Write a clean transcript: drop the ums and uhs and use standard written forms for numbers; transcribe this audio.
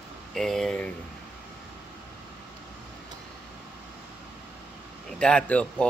And got the apartment.